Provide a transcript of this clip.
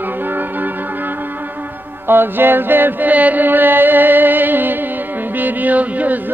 Acel defterine bir yıl göz.